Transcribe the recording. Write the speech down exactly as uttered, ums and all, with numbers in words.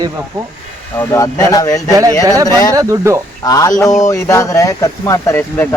ಬೇಕು. ಹೌದು, ಅದನ್ನೇ ನಾವ್ ಹೇಳ್ತಾ ಇದ್ವಿ. ಬೆಳೆ ಬೆಳೆ ಏನಂದ್ರೆ ಬಂದ್ರೆ ದುಡ್ಡು. ಹಾಲು ಇದಾದ್ರೆ ಖರ್ಚು ಮಾಡ್ತಾರೆ ಎಷ್ಟ್.